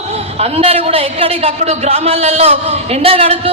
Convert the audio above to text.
అందరూ కూడా ఎక్కడికక్కడ గ్రామాలలో ఎండగడుతూ.